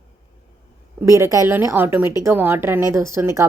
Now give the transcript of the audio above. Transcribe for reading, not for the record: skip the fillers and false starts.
బీరకాయలోనే ఆటోమేటిక్గా వాటర్ అనేది వస్తుంది.